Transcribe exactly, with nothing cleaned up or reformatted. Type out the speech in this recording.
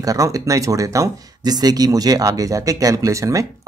कर रहा हूँ, इतना ही छोड़ देता हूँ, जिससे कि मुझे आगे जाके कैलकुलेशन में।